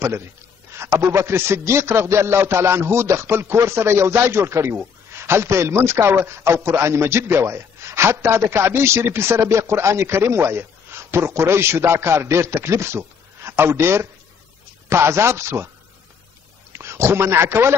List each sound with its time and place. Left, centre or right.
0.7 s a man's voice: right
16.7 s a man's voice: right